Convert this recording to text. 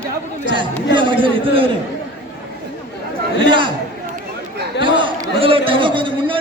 ச்சே, இந்தியா பாகிஸ்தான் எத்தனை பேரு? ரெடியா? டெமோ, முதல்ல ஒரு டெமோ. கொஞ்சம் முன்னாடி.